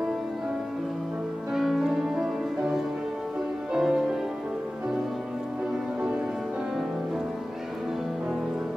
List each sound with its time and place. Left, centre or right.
1.6 s music: centre